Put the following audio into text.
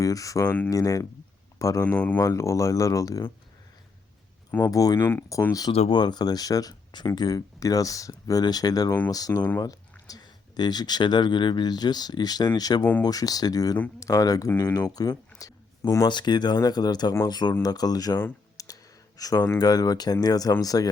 Şu an yine paranormal olaylar oluyor. Ama bu oyunun konusu da bu arkadaşlar. Çünkü biraz böyle şeyler olması normal. Değişik şeyler görebileceğiz. İçten içe bomboş hissediyorum. Hala günlüğünü okuyor. Bu maskeyi daha ne kadar takmak zorunda kalacağım? Şu an galiba kendi yatağımıza geldik.